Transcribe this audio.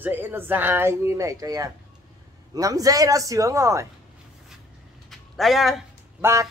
Rễ nó dài như này cho em. Ngắm rễ đã sướng rồi. Đây nhá, ba.